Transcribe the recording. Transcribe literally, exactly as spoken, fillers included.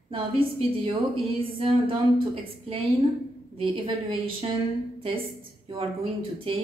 Now this video is done to explain the evaluation test you are going to take.